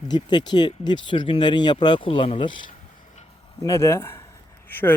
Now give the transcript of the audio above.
Dipteki dip sürgünlerin yaprağı kullanılır, ne de şöyle.